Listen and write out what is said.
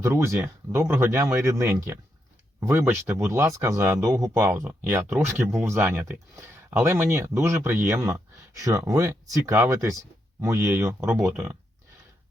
Друзі, доброго дня, мої рідненькі. Вибачте, будь ласка, за довгу паузу. Я трошки був зайнятий. Але мені дуже приємно, що ви цікавитесь моєю роботою.